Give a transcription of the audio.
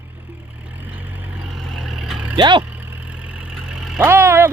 เดี๋ยว โอ